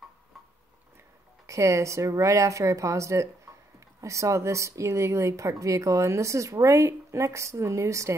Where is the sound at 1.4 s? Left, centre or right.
Right.